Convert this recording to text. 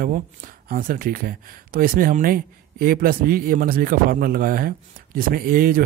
वो आंसर ठीक है। तो इसमें हमने a plus b a minus b का फार्मूला लगाया है, जिसमें a जो।